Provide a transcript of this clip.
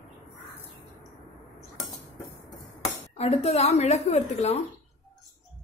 அடுத்ததாக மிளகு வறுத்துக்கலாம்.